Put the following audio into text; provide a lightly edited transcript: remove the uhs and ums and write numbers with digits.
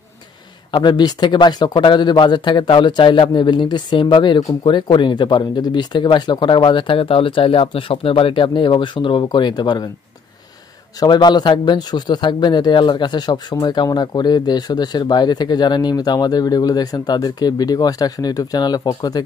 আপনার 20 থেকে 22 লক্ষ টাকা যদি বাজেট থাকে তাহলে চাইলে আপনি এই বিল্ডিংটি সেমভাবে এরকম করে করে নিতে পারবেন। যদি 20 থেকে 22 লক্ষ টাকা বাজেট থাকে তাহলে চাইলে আপনার স্বপ্নের বাড়িটি আপনি এভাবে সুন্দরভাবে করে নিতে পারবেন। সবাই ভালো থাকবেন, সুস্থ থাকবেন, এটাই আল্লাহর কাছে সবসময় কামনা করে দেশ ও দেশের বাইরে থেকে যারা নিয়মিত আমাদের ভিডিওগুলো দেখছেন তাদেরকে বিডি কনস্ট্রাকশন ইউটিউব চ্যানেলের পক্ষ থেকে।